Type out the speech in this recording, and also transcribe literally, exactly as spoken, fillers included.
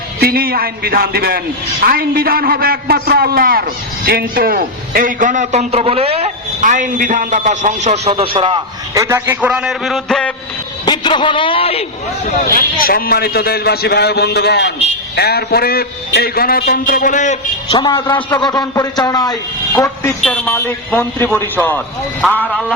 তিনি আইন বিধান দিবেন। আইন বিধান হবে একমাত্র আল্লাহর। কিন্তু এই গণতন্ত্র বলে আইন বিধানদাতা সংসদ সদস্যরা, এটা কি কোরআনের বিরুদ্ধে বিদ্রোহ নয়? সম্মানিত দেশবাসী, ভাই বন্ধুগণ, এরপরে এই গণতন্ত্র বলে সমাজ রাষ্ট্র গঠন পরিচালনায় কর্তৃত্বের মালিক মন্ত্রী পরিষদ, আর আল্লাহ।